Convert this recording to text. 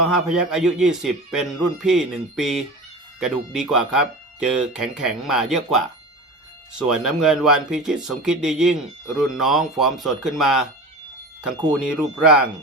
5 พยัคฆ์อายุ 20 เป็นรุ่นพี่ 1 ปี กระดูกดีกว่าครับ เจอแข็งๆมาเยอะกว่า ส่วนน้ำเงินวันพิชิตสมคิดดียิ่ง รุ่นน้องฟอร์มสดขึ้นมา ทั้งคู่นี้รูปร่าง